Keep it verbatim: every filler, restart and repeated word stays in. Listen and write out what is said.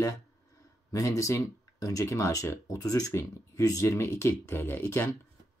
L, mühendisin önceki maaşı otuz üç bin yüz yirmi iki T L iken